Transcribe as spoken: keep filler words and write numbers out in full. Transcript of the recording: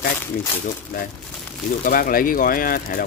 Cách mình sử dụng đây. Ví dụ các bác lấy cái gói thải độc.